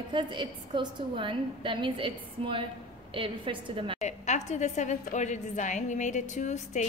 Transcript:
Because it's close to 1, that means it's more, it refers to the max. After the seventh order design, we made a two-stage.